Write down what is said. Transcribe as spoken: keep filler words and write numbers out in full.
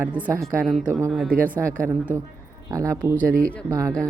మరిది సహకారంతో, మా మరిది గారి సహకారంతో అలా పూజ అది బాగా.